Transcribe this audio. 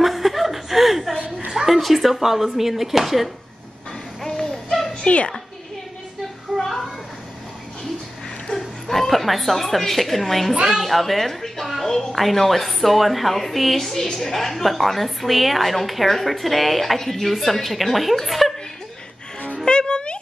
And she still follows me in the kitchen. Yeah. I put myself some chicken wings in the oven. I know it's so unhealthy, but honestly, I don't care for today. I could use some chicken wings. Hey, mommy.